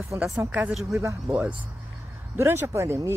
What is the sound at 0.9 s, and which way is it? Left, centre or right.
Speech, right.